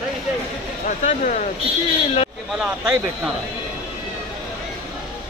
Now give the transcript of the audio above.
साहेब, किती ते मला आताही भेटणार आहे.